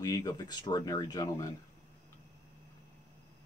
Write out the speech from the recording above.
League of Extraordinary Gentlemen.